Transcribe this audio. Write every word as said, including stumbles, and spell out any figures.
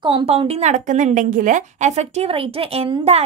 Compounding നടക്കുന്നുണ്ടെങ്കിൽ effective rate എന്താ?